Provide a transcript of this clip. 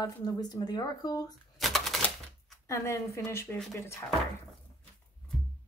From the Wisdom of the Oracles, and then finish with a bit of tarot.